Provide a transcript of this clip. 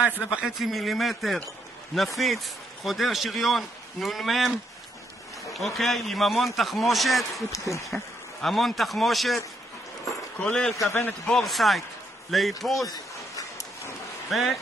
18.5 מילימטר, נפיץ, חודר שריון נ"מ, אוקיי, עם המון תחמושת, המון תחמושת, כולל כוונת bore sight לאיפוס.